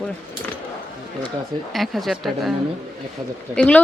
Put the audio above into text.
তারপর এটা আছে 1000 টাকা। 1000 টাকা। এগুলো।